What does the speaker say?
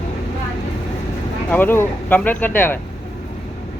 આ બધું કમ્પ્લીટ કરી દે હવે.